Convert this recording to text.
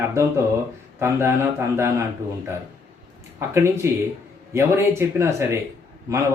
అర్థంతో తందానా తందానా అంటూ ఉంటారు. అక్కడి నుంచి ఎవరే చెప్పినా సరే మన.